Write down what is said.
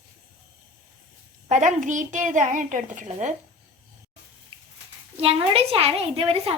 ബദാം ഗ്രേറ്റ് ചെയ്താണ് ഇട്ടെടുത്തിട്ടുള്ളത്. ഞങ്ങളുടെ ചാനൽ ഇതുവരെ